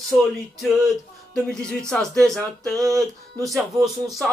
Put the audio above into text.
Solitude, 2018 ça se désintègre, nos cerveaux sont.